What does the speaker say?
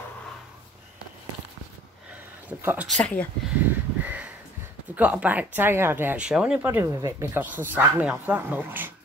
They've got a tyre. They've got a bike tyre. I don't show anybody with it because they slag me off that much.